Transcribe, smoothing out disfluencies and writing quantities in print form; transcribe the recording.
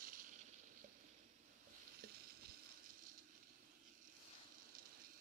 (no speech)